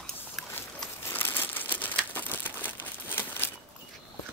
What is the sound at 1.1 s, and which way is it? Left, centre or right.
Crumpling, left.